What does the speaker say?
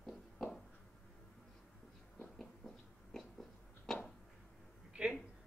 Okay.